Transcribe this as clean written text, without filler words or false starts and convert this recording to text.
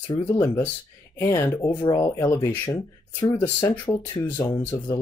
through the limbus and overall elevation through the central two zones of the